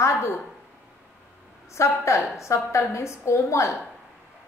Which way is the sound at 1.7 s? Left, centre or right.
Left.